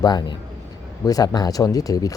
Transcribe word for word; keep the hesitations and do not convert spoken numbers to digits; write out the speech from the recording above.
บ้างเนี่ย บริษัทมหาชนที่ถือบิต